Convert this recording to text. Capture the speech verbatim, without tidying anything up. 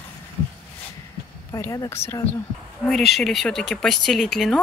Порядок сразу. Мы решили все-таки постелить линолеум.